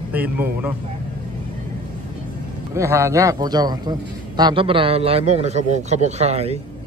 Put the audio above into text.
ຕີນໝູເນາະ. ອັນນີ້ຫາຍາກພວກເຈົ້າ ຕາມທຳມະດາຫຼາຍໝ່ອງນະ ເຂົາບໍ່ຂາຍ.